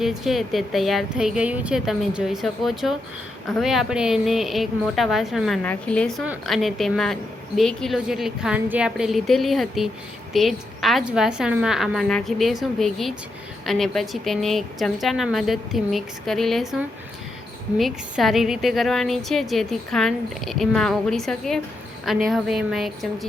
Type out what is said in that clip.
જે છે તે તૈયાર થઈ ગયું છે, તમે જોઈ શકો છો. હવે આપણે એને એક મોટા વાસણમાં નાખી લેશું અને તેમાં 2 કિલો જેટલી ખાંડ જે આપણે લીધેલી હતી તે જ આ જ વાસણમાં આમાં નાખી દઈશું ભેગી જ, અને પછી તેને એક ચમચાના મદદથી મિક્સ કરી લેશું. મિક્સ સારી રીતે કરવાની છે જેથી ખાંડ એમાં ઓગળી શકે. અને હવે એમાં એક ચમચી